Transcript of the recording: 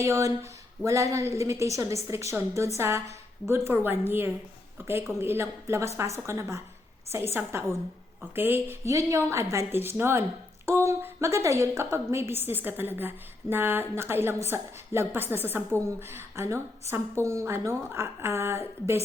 Ngayon, wala na limitation, restriction doon sa good for one year. Okay? Kung ilang labas-pasok ka na ba sa isang taon. Okay? Yun yung advantage nun. Kung maganda yun kapag may business ka talaga na nakailang sa, lagpas na sa 10 beses.